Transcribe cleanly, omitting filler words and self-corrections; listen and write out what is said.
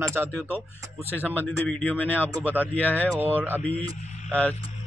चाहते हो तो उससे संबंधित वीडियो मैंने आपको बता दिया है। और अभी।